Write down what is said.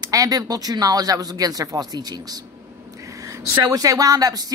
And biblical true knowledge that was against their false teachings. So, which they wound up